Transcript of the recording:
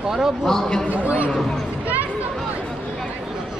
Малкин майор.